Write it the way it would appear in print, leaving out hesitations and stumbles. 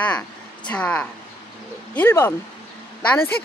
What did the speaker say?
자, 1번. 나는 색.